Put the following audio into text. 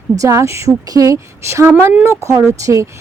যা সুখে সামান্য খরচে।